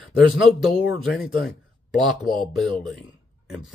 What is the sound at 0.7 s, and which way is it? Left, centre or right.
Speech, centre.